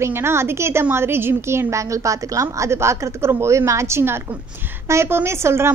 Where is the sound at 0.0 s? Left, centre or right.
Right.